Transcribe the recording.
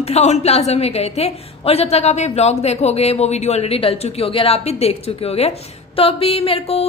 Crowne Plaza में गए थे। और जब तक आप ये व्लॉग देखोगे वो वीडियो ऑलरेडी डल चुकी होगी और आप भी देख चुके होगे। तो अभी मेरे को